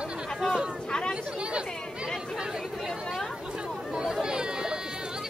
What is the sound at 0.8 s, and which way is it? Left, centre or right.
Chatter, left.